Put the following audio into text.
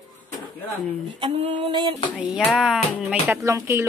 Ano mo muna yan? Ayan, may 3 kilo.